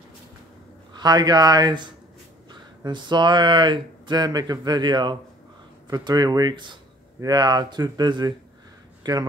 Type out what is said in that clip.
Hi guys, and sorry I didn't make a video for 3 weeks. Yeah, I'm too busy getting